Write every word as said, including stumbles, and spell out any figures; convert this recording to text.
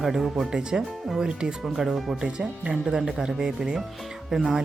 കടുക് പൊട്ടിച്ച് ഒരു ടീസ്പൂൺ കടുക് പൊട്ടിച്ച് രണ്ട് തണ്ട് കറിവേപ്പിലയും ഒരു നാല്.